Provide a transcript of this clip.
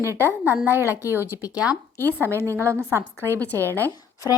Minute നന്നായി ഇളക്കി യോജിപ്പിക്കാം. ഈ സമയം നിങ്ങളൊന്ന് സബ്സ്ക്രൈബ് ചെയ്യണേ.